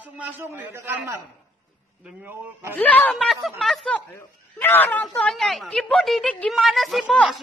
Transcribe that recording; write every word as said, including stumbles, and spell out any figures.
Masuk-masuk nih ke kamar. Demi Allah. Lah, masuk-masuk. Ini orang tuanya, ibu didik gimana sih, Bu?